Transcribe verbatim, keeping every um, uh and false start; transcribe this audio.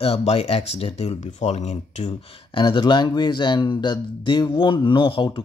uh, by accident they will be falling into another language and uh, they won't know how to.